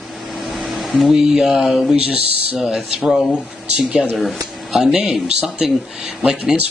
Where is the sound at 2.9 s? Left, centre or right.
Centre.